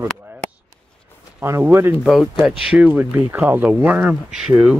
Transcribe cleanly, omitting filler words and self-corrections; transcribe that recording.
On a wooden boat, that shoe would be called a worm shoe.